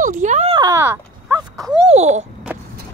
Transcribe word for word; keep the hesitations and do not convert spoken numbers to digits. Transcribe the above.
Yeah, that's cool.